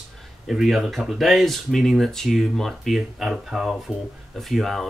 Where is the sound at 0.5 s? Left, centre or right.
Centre.